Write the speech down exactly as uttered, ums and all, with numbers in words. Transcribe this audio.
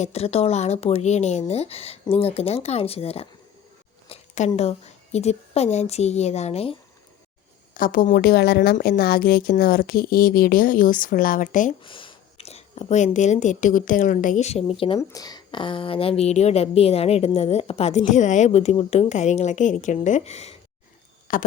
എത്രത്തോളമാണ് പൊഴിയണേന്ന് നിങ്ങൾക്ക് ഞാൻ കാണിച്ചു തരാം. കണ്ടോ, ഇതിപ്പം ഞാൻ ചീകിയതാണേ. അപ്പോൾ മുടി വളരണം എന്നാഗ്രഹിക്കുന്നവർക്ക് ഈ വീഡിയോ യൂസ്ഫുൾ ആവട്ടെ. അപ്പോൾ എന്തെങ്കിലും തെറ്റുകുറ്റങ്ങളുണ്ടെങ്കിൽ ക്ഷമിക്കണം. ഞാൻ വീഡിയോ ഡബ് ചെയ്താണ് ഇടുന്നത്. അപ്പോൾ അതിന്റേതായ ബുദ്ധിമുട്ടും കാര്യങ്ങളൊക്കെ എനിക്കുണ്ട്. അപ്പോൾ.